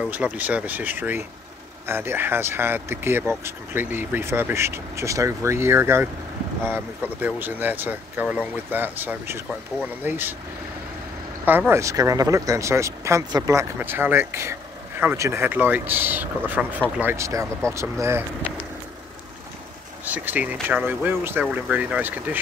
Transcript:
Lovely service history, and it has had the gearbox completely refurbished just over a year ago. We've got the bills in there to go along with that, so which is quite important on these. Right, let's go around and have a look then. So it's Panther Black Metallic, halogen headlights, got the front fog lights down the bottom there. 16-inch alloy wheels, they're all in really nice condition.